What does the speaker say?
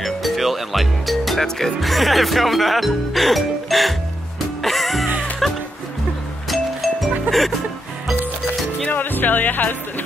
Feel enlightened. That's good. I filmed that. You know what Australia has that